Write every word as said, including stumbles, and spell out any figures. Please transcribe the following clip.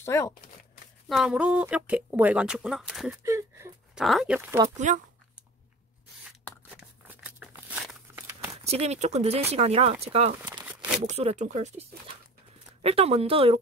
어요. 다음으로 이렇게, 어, 뭐야 이거 안 치웠구나. 자, 이렇게 또 왔고요. 지금이 조금 늦은 시간이라 제가 목소리가 좀 그럴 수도 있습니다. 일단 먼저 이렇게.